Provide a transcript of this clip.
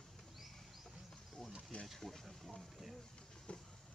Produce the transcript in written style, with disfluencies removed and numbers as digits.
អូនភាឈួតហើយអូនភា។